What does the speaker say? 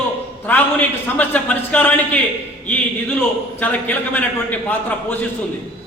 త్రాగునీటి సమస్య పరిష్కారానికి ఈ నిధులు చాలా కీలకమైనటువంటి పాత్ర పోషిస్తుంది.